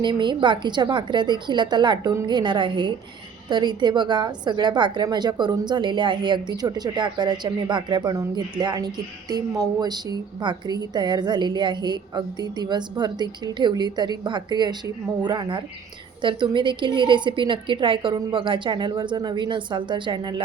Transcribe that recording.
मी बाकीच्या भाकऱ्या देखील आता लाटून घेणार आहे. तर इथे बघा, सगळ्या भाकऱ्या माझ्या करून झालेल्या आहे. अगदी छोट्या छोट्या आकाराच्या मी भाकऱ्या बनवून घेतल्या आणि किती मऊ अशी भाकरी ही तयार झालेली आहे. अगदी दिवसभर देखील ठेवली तरी भाकरी अशी मऊ राहणार. तर तुम्ही देखील ही रेसिपी नक्की ट्राय करून बघा. चॅनलवर जर नवीन असाल तर चॅनलला